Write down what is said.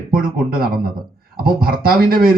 എപ്പോഴും കൊണ്ടു നടന്നത്. അപ്പോൾ ഭർത്താവിന്റെ പേര്.